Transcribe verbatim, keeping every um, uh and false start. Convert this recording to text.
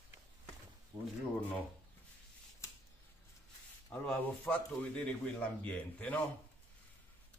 Buongiorno. Allora, vi ho fatto vedere quell'ambiente, no?